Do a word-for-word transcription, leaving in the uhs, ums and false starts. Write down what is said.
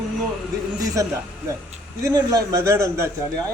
ഇത് ഇൻഡീസെന്റാ അല്ലേ? ഇതിനുള്ള മെത്തേഡ് എന്താ വെച്ചാൽ.